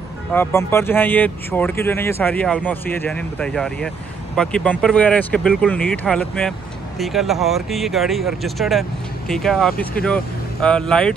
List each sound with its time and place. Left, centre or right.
0.3 s speech: centre